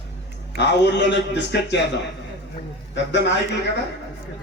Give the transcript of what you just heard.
ఆ ఊర్లోనే డిస్కస్ చేద్దాం. పెద్ద నాయకులు కదా.